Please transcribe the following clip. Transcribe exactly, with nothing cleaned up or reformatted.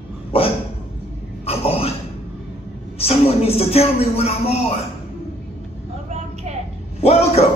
What? I'm on? Someone needs to tell me when I'm on. A rocket. Welcome.